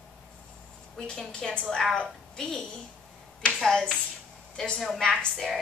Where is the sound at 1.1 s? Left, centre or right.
Centre.